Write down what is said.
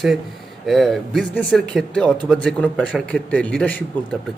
বিজনেসের ক্ষেত্রে অথবা যে কোনো পেশার ক্ষেত্রে লিডারশিপ বলতে আপনি